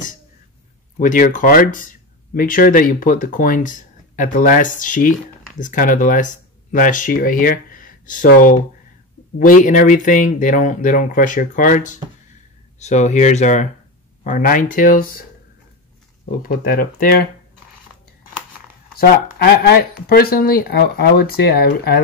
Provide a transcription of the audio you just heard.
With your cards, make sure that you put the coins at the last sheet. This is kind of the last sheet right here. So weight and everything, they don't crush your cards. So here's our Ninetails. We'll put that up there. So I personally, I would say I